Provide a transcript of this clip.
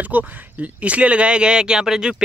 को इसलिए लगाया गया है कि यहाँ पर जो।